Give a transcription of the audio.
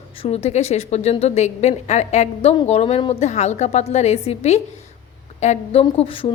শুরু থেকে শেষ পর্যন্ত দেখবেন। আর একদম গরমের মধ্যে হালকা পাতলা রেসিপি, একদম খুব সুন্দর।